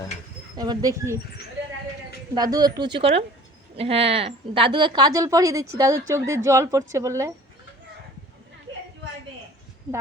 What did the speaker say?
এবার দেখি দাদু একটু উঁচু করো। হ্যাঁ, দাদুকে কাজল পরিয়ে দিচ্ছি, দাদুর চোখ দিয়ে জল পড়ছে বললে।